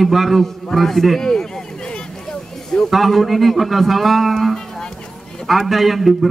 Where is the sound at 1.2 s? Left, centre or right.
Centre.